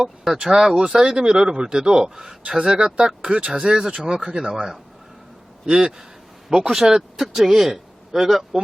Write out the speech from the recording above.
좌우 사이드 미러를 볼 때도 자세가 딱 그 자세에서 정확하게 나와요. 이 목쿠션의 특징이 여기가.